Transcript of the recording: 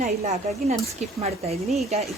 ಇಲ್ಲ, ಹಾಗಾಗಿ ನಾನು ಸ್ಕಿಪ್ ಮಾಡ್ತಾ ಇದ್ದೀನಿ. ಈಗ.